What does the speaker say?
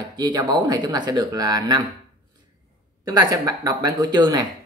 Chia cho 4 thì chúng ta sẽ được là 5. Chúng ta sẽ đọc bảng cửu chương này.